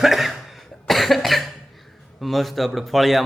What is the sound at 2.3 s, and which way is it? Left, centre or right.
Speech, centre.